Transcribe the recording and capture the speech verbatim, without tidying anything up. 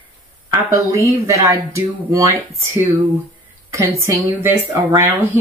I believe that I do want to continue this around here.